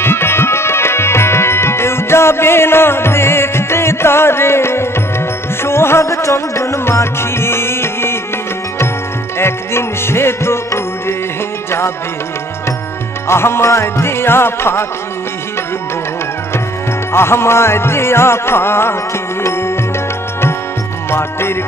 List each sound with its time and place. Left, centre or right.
0.0 s music: left
9.4 s music: left
13.3 s music: left
17.1 s music: left
21.1 s music: left